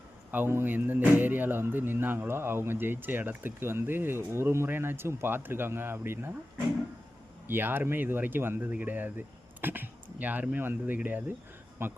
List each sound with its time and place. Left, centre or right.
0.3 s a man's voice: right
7.4 s speech: right
11.8 s speech: right